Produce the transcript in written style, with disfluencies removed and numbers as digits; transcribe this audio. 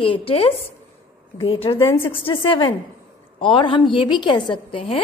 Is greater than 67। और हम ये भी कह सकते हैं।